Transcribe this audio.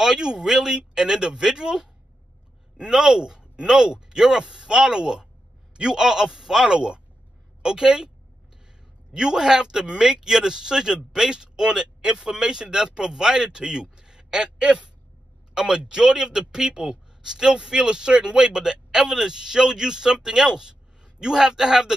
Are you really an individual? No, no, you're a follower. You are a follower, okay? You have to make your decision based on the information that's provided to you. And if a majority of the people still feel a certain way, but the evidence showed you something else, you have to have the